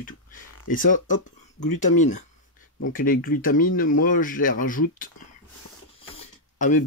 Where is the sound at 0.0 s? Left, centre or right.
Left.